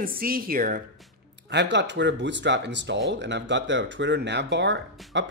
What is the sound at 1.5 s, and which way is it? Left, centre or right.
Speech, right.